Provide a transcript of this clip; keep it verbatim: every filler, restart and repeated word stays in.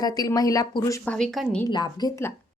महिला, पुरुष भाविकांनी लाभ घेतला.